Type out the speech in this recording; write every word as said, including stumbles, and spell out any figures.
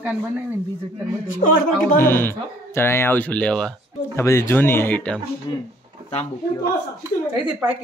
મકાન બનાવીને બીજું ત્યારે બધું. હમ ત્યારે અહીંયા આવીશું લેવા. આ બધી જૂની આઈટમ. તાંબુ. કઈ પાકી.